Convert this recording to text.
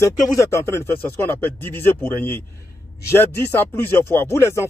Ce que vous êtes en train de faire, c'est ce qu'on appelle diviser pour régner. J'ai dit ça plusieurs fois. Vous les enfants.